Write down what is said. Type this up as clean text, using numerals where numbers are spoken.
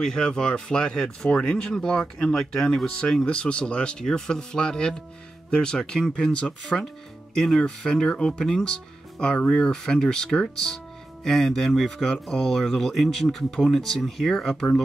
We have our flathead Ford engine block, and like Danny was saying, this was the last year for the flathead. There's our kingpins up front, inner fender openings, our rear fender skirts, and then we've got all our little engine components in here, upper and